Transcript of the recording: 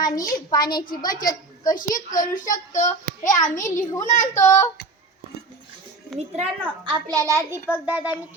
आणि पाण्याची बचत कशी करू शकतो हे आम्ही लिहून आणतो. मित्रांनो, आपल्याला दीपक दादांनी.